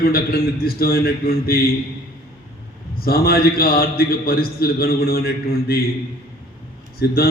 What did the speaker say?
అక్కడ నిర్దిష్టమైనటువంటి సామాజిక ఆర్థిక పరిస్థితులకు అనుగుణమైనటువంటి సిద్ధాంతం.